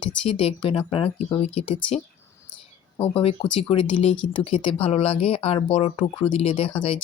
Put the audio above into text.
কেটেছি, দেখবেন আপনারা কিভাবে কেটেছি। ওভাবে কুচি করে দিলেই কিন্তু খেতে ভালো লাগে, আর বড় টুকরো দিলে দেখা যায়।